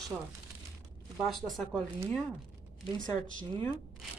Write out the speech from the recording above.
Ó, debaixo da sacolinha, bem certinho.